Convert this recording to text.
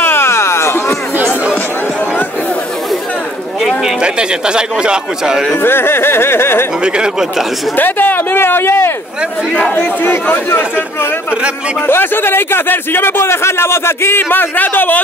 Tete, si estás ahí, ¿cómo se va a escuchar? No me quedo cuentas. Tete, ¿a mí me oyes? Sí, coño, es el problema. Pues eso tenéis que hacer. Si yo me puedo dejar la voz aquí, más rato.